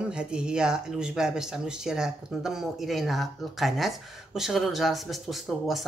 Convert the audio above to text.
هذه هي الوجبة باش تعملوا اشتراك وتنضموا إلينا القناة وشغلوا الجرس باش توصلوا.